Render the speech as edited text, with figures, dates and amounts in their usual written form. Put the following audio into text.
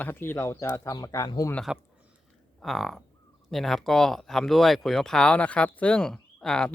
นะครับที่เราจะทำการหุ้มนะครับ นี่นะครับก็ทำด้วยขุยมะพร้าวนะครับ ซึ่ง